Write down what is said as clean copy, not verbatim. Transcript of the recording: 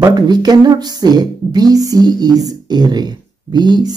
But we cannot say BC is a ray.